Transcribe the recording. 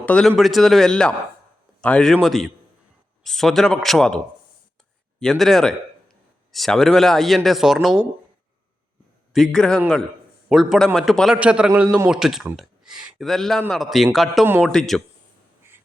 തൊട്ടതിലും പിടിച്ചതിലും എല്ലാം അഴിമതിയും സ്വജനപക്ഷപാതവും. എന്തിനേറെ ശബരിമല അയ്യന്റെ സ്വർണവും വിഗ്രഹങ്ങൾ ഉൾപ്പെടെ മറ്റു പല ക്ഷേത്രങ്ങളിൽ നിന്നും മോഷ്ടിച്ചിട്ടുണ്ട്. ഇതെല്ലാം നടത്തിയും കട്ടും മോഷ്ടിച്ചും.